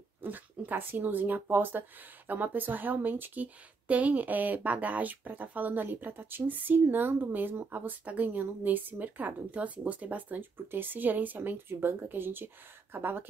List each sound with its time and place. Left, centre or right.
0.2 s speech: right